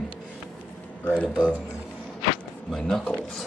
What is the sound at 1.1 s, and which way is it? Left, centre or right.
Speech, centre.